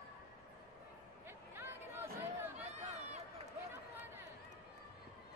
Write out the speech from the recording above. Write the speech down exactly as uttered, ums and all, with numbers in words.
Ja, genau, weiter, weiter, weiter, nach vorne.